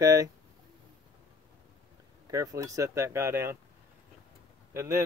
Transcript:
Okay. Carefully set that guy down. And then